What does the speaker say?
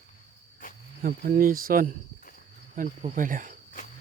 ครับ มันมีโซนเพิ่นปลูกไว้แล้ว